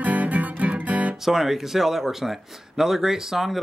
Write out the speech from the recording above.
So anyway, you can see how that works on that. Another great song that